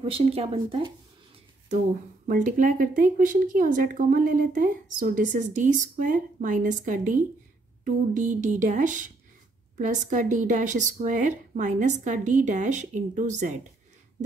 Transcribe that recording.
Equation क्या बनता है, तो मल्टीप्लाई करते हैं इक्वेशन की और z common ले लेते हैं। So this is d square minus का d 2d d dash plus का d dash square minus का d dash into z।